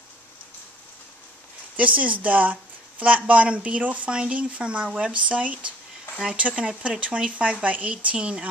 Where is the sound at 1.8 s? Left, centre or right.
Right.